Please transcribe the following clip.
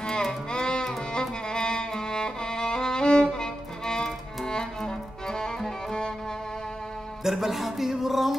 درب الحبيب.